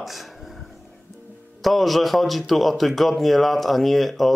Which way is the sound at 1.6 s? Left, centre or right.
Centre.